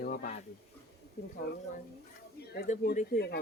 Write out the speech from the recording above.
ว่าบาท ขึ้นเขาเมื่อวาน แล้วจะพูดได้ขึ้นเขา